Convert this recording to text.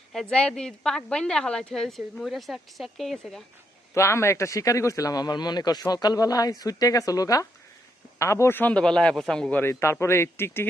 যাই দি পাক বাইন্দা হালাই থয়ে দিছে, ময়ূরা সেটকে গেছে গা। তো আমি একটা শিকারি করছিলাম, আমার মনে কর সকালবেলায় ছুটতে গেছে লোকা, আবার সন্ধ্যাবেলায় আবার সাঙ্গু করে, তারপরে টিকটিকি।